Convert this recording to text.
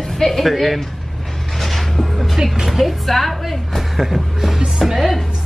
Fit in. We're big kids, aren't we? The Smurfs.